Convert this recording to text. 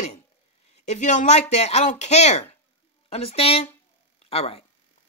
If you don't like that, I don't care. Understand? All right.